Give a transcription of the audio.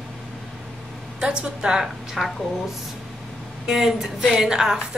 That's what that tackles. And then after